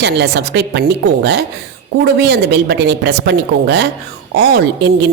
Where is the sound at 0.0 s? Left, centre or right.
Right.